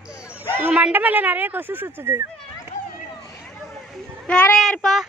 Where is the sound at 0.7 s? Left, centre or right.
Centre.